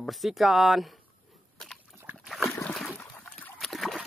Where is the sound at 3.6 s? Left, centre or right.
Centre.